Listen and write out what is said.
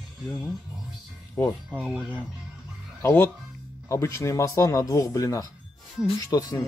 Вот. А, вот, да. А вот обычные масла на двух блинах. Что с ним?